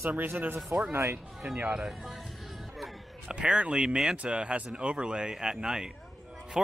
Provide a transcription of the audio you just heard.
For some reason, there's a Fortnite piñata. Apparently, Manta has an overlay at night.